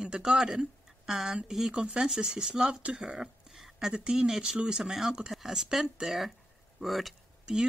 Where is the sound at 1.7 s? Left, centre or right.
Right.